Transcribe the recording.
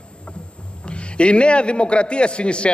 Η Νέα Δημοκρατία συνεισέφερε.